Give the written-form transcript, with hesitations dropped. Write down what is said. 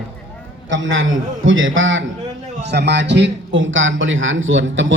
กำนันผู้ใหญ่บ้าน สมาชิกองค์การบริหารส่วนตำบล